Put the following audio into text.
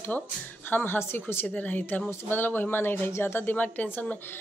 हो, हम हंसी खुशी से रही थे, मतलब वही नहीं रही, ज़्यादा दिमाग टेंशन में।